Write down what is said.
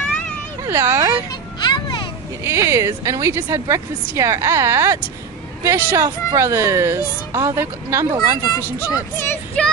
Hello. It is, and we just had breakfast here at Beshoff Brothers. Oh, they've got number one for fish and chips.